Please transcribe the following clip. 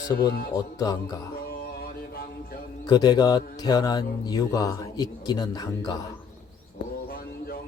모습은 어떠한가? 그대가 태어난 이유가 있기는 한가?